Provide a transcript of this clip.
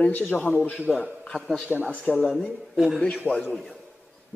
Birinchi jahon urushida qatnashgan askarlarning 15% o'lgan.